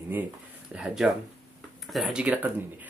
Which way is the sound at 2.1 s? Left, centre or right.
Centre.